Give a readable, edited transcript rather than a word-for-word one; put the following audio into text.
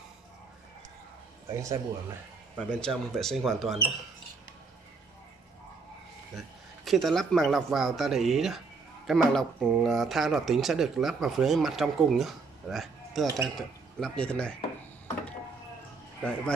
Bánh xe buồn này và bên trong vệ sinh hoàn toàn nhé. Đấy. Khi ta lắp màng lọc vào ta để ý nhé, cái màng lọc than hoạt tính sẽ được lắp vào phía mặt trong cùng nhé. Đấy, tức là ta lắp như thế này. Đấy, và